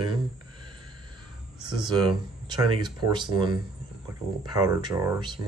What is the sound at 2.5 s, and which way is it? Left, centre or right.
Speech, centre.